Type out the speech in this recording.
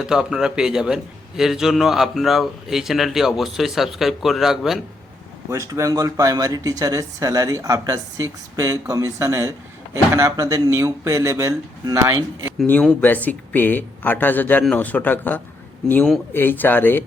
তো আপনারা পেয়ে যাবেন। এর জন্য আপনারা এই চ্যানেলটি অবশ্যই সাবস্ক্রাইব করে রাখবেন। ওয়েস্ট বেঙ্গল প্রাইমারি টিচারের salary after six pay কমিশনের, এখানে আপনাদের new pay level 9, new basic pay 28,900 টাকা, নিউ এইচআরএ।